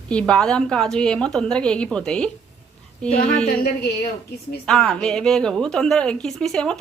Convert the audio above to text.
ఈ బాదాం కాజు ఏమో తొందరగా ఏగిపోతాయి. ఈ తొందరగా కిస్మిస్ వేగవు తొందర. కిస్మిస్ ఏమో.